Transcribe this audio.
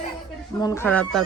মন খারাপ তার।